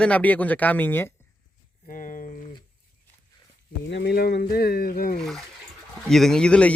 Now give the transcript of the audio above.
அப்படியே கொஞ்சம் காமிங்க. மீனமிலம் வந்து இதுங்க இதில்.